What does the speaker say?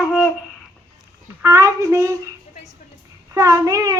आहे. आज मी स्वामी.